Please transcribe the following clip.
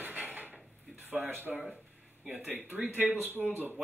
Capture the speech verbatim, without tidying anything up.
Get the fire started. You're gonna take three tablespoons of